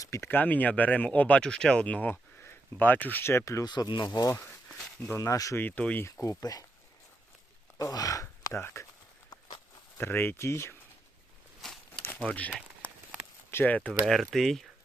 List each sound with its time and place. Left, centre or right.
0.0 s speech: left
0.3 s speech: left
1.4 s speech: centre
2.4 s speech: left
3.6 s speech: left
5.1 s speech: left
5.5 s speech: left
6.1 s speech: left
6.4 s speech: left
7.8 s speech: left
8.5 s speech: left
10.0 s speech: left
13.7 s speech: centre
14.0 s speech: centre